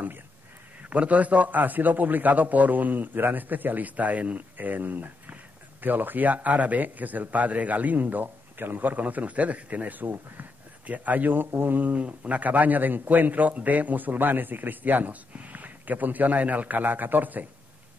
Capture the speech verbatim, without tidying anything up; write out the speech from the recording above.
También. Bueno, todo esto ha sido publicado por un gran especialista en, en teología árabe, que es el padre Galindo, que a lo mejor conocen ustedes, que tiene su... Hay un, un, una cabaña de encuentro de musulmanes y cristianos que funciona en Alcalá catorce.